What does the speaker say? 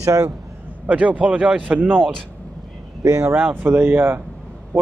So I do apologise for not being around for the.